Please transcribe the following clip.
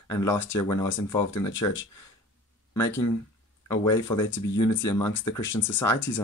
And last year when I was involved in the church, making a way for there to be unity amongst the Christian societies.